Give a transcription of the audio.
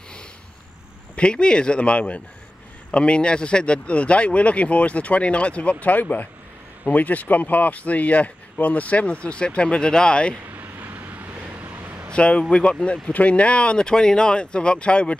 Pygmy is at the moment. I mean, as I said, the date we're looking for is the 29th of October, and we've just gone past the, we're on the 7th of September today. So we've got between now and the 29th of October.